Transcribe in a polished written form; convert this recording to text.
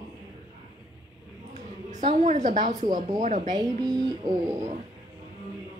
Someone is about to abort a baby or.